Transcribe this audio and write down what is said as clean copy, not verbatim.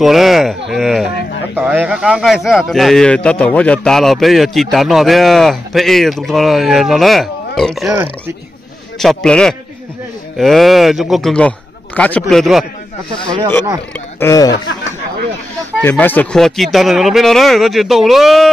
Tua na. Ces tab tom muab cov tav los peb yuav ci tav noj thiab, peb ej tus no na. Tshaj plaws na. Zoo nkauj kawg nkaus, qab tshaj plaws tus no. Ces master khua ci tag no peb no na, no tsis ntau lawm.